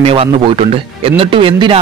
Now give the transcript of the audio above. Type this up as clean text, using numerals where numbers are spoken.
വന്നു പോയിട്ടുണ്ട്. എന്നിട്ടും എന്തിനാ?